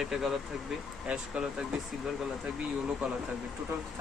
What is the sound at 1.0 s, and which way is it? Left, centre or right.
Speech, centre.